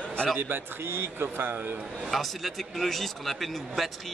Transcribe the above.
C'est des batteries, enfin. Alors c'est de la technologie, ce qu'on appelle nous batterie.